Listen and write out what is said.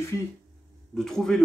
Suffit de trouver le